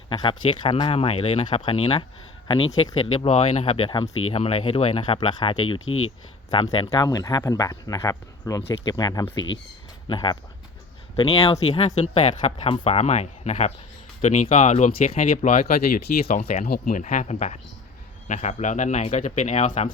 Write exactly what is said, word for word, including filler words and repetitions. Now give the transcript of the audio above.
นะครับเช็คคันหน้าใหม่เลยนะครับคันนี้นะ คันนี้เช็คเสร็จเรียบร้อยนะครับ เดี๋ยวทำสีทำอะไรให้ด้วยนะครับ ราคาจะอยู่ที่ สามแสนเก้าหมื่นห้าพัน บาทนะครับ รวมเช็คเก็บงานทำสี นะครับ ตัวนี้ แอล สี่ห้าศูนย์แปด ครับทำฝาใหม่นะครับ ตัวนี้ก็รวมเช็คให้เรียบร้อยก็จะอยู่ที่ สองแสนหกหมื่นห้าพัน บาท นะครับ แล้วด้านในก็จะเป็น แอล สาม